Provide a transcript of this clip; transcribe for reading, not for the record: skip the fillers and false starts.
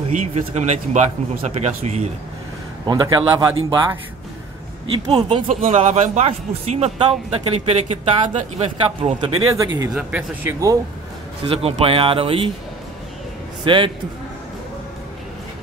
Horrível essa caminhonete embaixo quando começar a pegar sujeira. Vamos dar aquela lavada embaixo. E vamos mandar lavar embaixo, por cima, tal, dar aquela emperequetada e vai ficar pronta, beleza, guerreiros? A peça chegou, vocês acompanharam aí, certo?